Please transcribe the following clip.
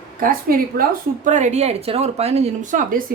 காஷ்மீரி புலாவ் சூப்பராக ரெடி ஆகிடுச்சுன்னா ஒரு 15 நிமிஷம் அப்படியே.